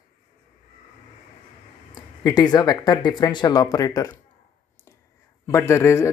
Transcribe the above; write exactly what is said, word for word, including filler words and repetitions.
It is a vector differential operator. But the